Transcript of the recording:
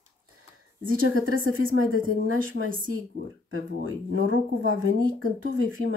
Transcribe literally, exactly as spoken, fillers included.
Zice că trebuie să fiți mai determinați și mai sigur pe voi. Norocul va veni când tu vei fi mai